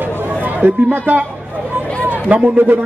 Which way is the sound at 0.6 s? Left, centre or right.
Right.